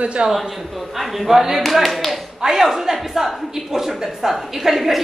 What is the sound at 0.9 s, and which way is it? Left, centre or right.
Speech, centre.